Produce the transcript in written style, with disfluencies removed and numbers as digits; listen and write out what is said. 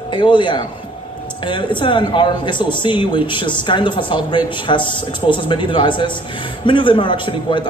Aeolia. It's an ARM SoC, which is kind of a south bridge, has exposes many devices. Many of them are actually quite